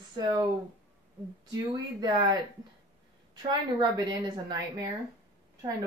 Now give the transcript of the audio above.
So dewy that trying to rub it in is a nightmare. Trying to